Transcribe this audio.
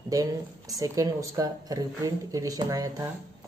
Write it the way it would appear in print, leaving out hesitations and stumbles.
Then second उसका reprint addition आया था।